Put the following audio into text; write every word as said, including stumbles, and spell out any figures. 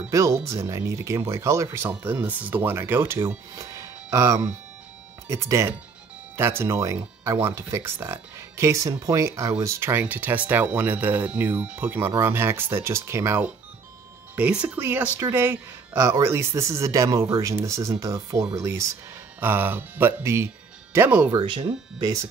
Builds and I need a Game Boy Color for something, this is the one I go to. Um, it's dead. That's annoying. I want to fix that. Case in point, I was trying to test out one of the new Pokemon ROM hacks that just came out basically yesterday, uh, or at least this is a demo version, this isn't the full release. Uh, but the demo version basically